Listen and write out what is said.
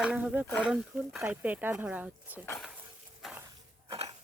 রান্না হবে করণ ফুল, তাই পেটা ধরা হচ্ছে।